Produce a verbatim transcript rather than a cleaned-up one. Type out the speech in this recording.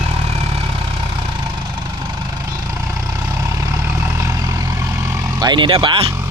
ไปนี่เด้อป๋า